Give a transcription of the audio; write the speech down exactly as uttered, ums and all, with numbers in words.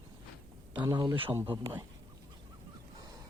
তা না হলে সম্ভব নয়।